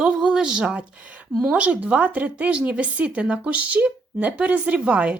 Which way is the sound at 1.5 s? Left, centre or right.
Centre.